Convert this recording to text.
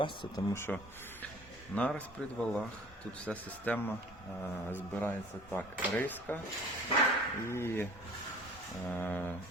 Тому що на розпредвалах тут вся система збирається так: риска і.